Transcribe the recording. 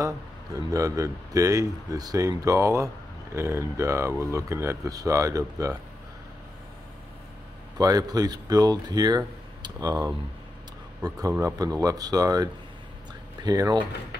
Another day, the same dollar, and we're looking at the side of the fireplace build here. We're coming up on the left side panel.